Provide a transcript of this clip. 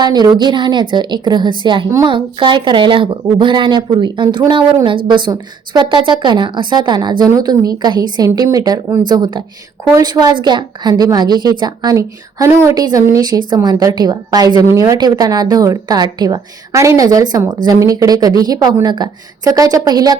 निरोगी राहण्याचं एक रहस्य आहे. मग काय करायला हवं? उभं राहण्यापूर्वी अंथरुणावरूनच बसून स्वतःचा कणा असा ताणा, जणू तुम्ही काही सेंटीमीटर उंच होताय. खोल श्वास घ्या, खांदे मागे खेचा आणि हनुवटी जमिनीशी समांतर ठेवा. पाय जमिनीवर ठेवताना धड ताठ ठेवा आणि नजर समोर, जमिनीकडे कधीही पाहू नका. सकाळच्या पहिल्या